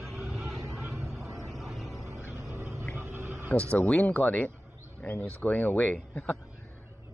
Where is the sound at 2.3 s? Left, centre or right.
Right.